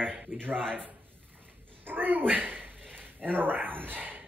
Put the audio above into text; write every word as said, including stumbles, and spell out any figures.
We drive through and around.